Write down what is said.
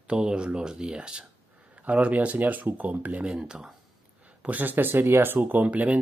todos los días. Ahora os voy a enseñar su complemento. Pues este sería su complemento.